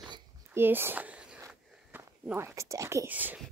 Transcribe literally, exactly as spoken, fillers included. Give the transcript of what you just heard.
Yes. Nike Tekkies.